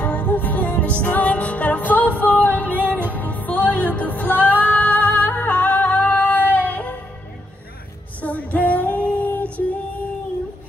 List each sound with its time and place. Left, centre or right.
0.0 s music: left
2.8 s music: right
3.2 s music: left
8.2 s female singing: left